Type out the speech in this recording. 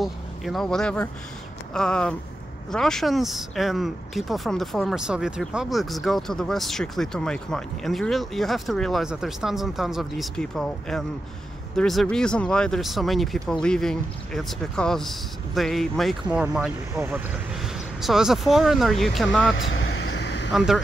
You know, whatever. Russians and people from the former Soviet republics go to the West strictly to make money. And you have to realize that there's tons and tons of these people, and there is a reason why there's so many people leaving. It's because they make more money over there. So as a foreigner, you cannot, under